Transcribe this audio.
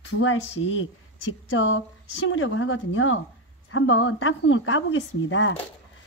두 알씩 직접 심으려고 하거든요. 한번 땅콩을 까보겠습니다.